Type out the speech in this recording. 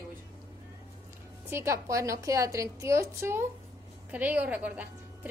Chicas, pues nos queda 38, creo recordar,